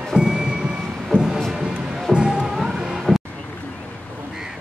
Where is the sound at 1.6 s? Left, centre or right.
Centre.